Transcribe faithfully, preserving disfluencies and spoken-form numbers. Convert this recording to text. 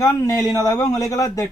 নেলি নদাব হলে গেলা।